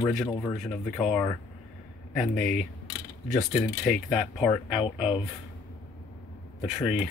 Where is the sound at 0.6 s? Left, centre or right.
Centre.